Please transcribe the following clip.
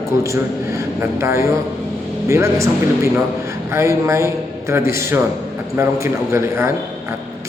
Culture na tayo bilang isang Pilipino ay may tradisyon at merong kinaugalian at